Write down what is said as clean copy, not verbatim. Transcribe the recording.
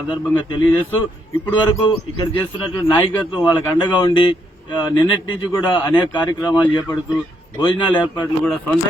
సందర్భంగా తెలియజేస్తూ, ఇప్పటి వరకు ఇక్కడ చేస్తున్నటువంటి నాయకత్వం వాళ్ళకి అండగా ఉండి నిన్నటి నుంచి కూడా అనేక కార్యక్రమాలు చేపడుతూ భోజనాల ఏర్పాట్లు కూడా సొంత.